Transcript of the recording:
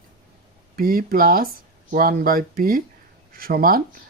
P plus one by P সমান।